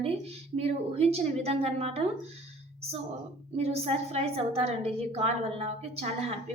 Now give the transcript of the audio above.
మీరు ఊహించిన విధంగా అనమాట. సో మీరు సర్ప్రైజ్ అవుతారండి ఈ కాల్ వల్ల. ఓకే, చాలా హ్యాపీ.